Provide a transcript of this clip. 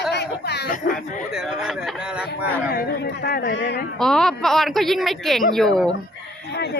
โอ้แต่ละท่านน่ารักมาก ถ่ายรูปให้ป้าหน่อยได้ไหม อ๋อป้าออนก็ยิ่งไม่เก่งอยู่ ป้าจะ